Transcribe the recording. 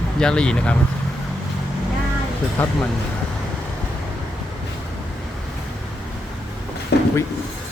ยาลีนะครับ คือทอดมันนะครับ อุ๊ย